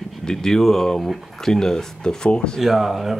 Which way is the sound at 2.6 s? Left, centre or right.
Centre.